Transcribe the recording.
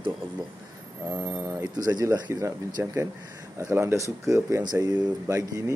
Untuk Allah. Itu sajalah kita nak bincangkan. Kalau anda suka apa yang saya bagi ni.